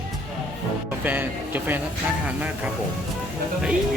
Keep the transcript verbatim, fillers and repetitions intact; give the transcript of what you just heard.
กาแฟกาแฟน่าทานมากครับผมเฮ้ย